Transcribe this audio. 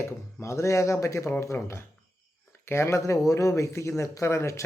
മാതൃകയാക്കാൻ പറ്റിയ പ്രവർത്തനമുണ്ട്. കേരളത്തിലെ ഓരോ വ്യക്തിക്കും എത്ര ലക്ഷം.